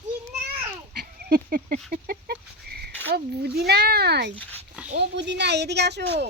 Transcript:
ও বুঝি নাই, ও বুঝি নাই, এদিকে আসো।